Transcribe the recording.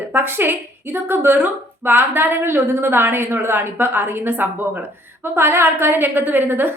പക്ഷേ ഇതൊക്കെ വെറും വാഗ്ദാനങ്ങളിൽ ഒതുങ്ങുന്നതാണ് എന്നുള്ളതാണ് ഇപ്പൊ അറിയുന്ന സംഭവങ്ങൾ. അപ്പൊ പല ആൾക്കാരും രംഗത്ത് വരുന്നത്.